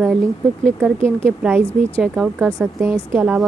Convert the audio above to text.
Link पे click करके इनके प्राइस भी चेकआउट कर सकते हैं। इसके अलावा।